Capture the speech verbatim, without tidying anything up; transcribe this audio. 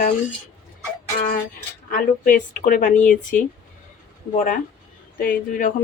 আর আলু পেস্ট করে বানিয়েছি বড়া। তো এই দুই রকম।